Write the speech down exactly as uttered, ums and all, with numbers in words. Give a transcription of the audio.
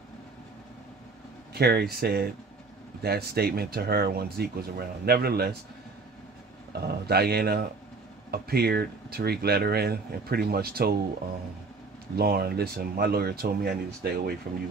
Carrie said that statement to her when Zeke was around. Nevertheless, uh, Diana appeared, Tariq let her in, and pretty much told um, Lauren, listen, my lawyer told me I need to stay away from you.